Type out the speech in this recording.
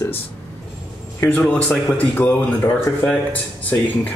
Here's what it looks like with the glow in the dark effect. So you can